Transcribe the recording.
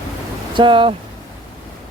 자.